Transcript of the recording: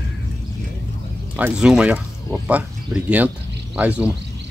Mais uma aí, ó. Opa, briguenta. Mais uma.